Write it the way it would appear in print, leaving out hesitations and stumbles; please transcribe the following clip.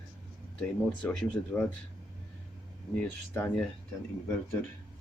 Tej mocy 800 W nie jest w stanie ten inwerter.